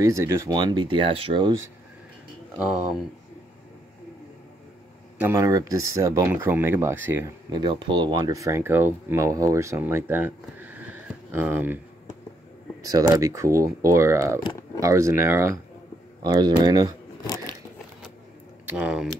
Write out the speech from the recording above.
They just won, beat the Astros. I'm gonna rip this Bowman Chrome Megabox here. Maybe I'll pull a Wander Franco, Mojo, or something like that. So that'd be cool. Or Arozarena.